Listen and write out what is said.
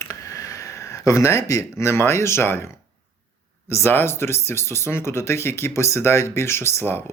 В небі немає жалю, заздрості в стосунку до тих, які посідають більшу славу.